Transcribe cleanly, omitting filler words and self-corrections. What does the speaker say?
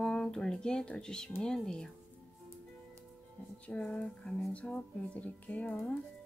뚫리게 떠주시면 돼요. 쭉 가면서 보여드릴게요.